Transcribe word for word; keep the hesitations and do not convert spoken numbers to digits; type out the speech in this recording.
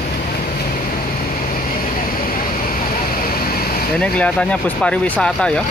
Ini kelihatannya bus pariwisata ya.